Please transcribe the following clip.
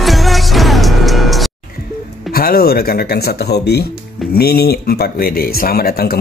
Halo rekan-rekan satu hobi Mini 4WD, selamat datang.